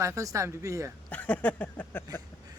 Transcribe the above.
My first time to be here.